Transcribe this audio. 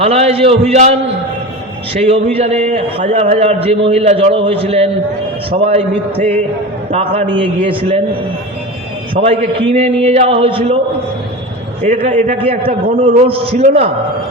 থানায় যে অভিযান, সেই অভিযানে হাজার হাজার যে মহিলা জড়ো হয়েছিলেন সবাই মিথ্যে টাকা নিয়ে গিয়েছিলেন, সবাইকে কিনে নিয়ে যাওয়া হয়েছিল। এটা কি একটা গণরোষ ছিল না?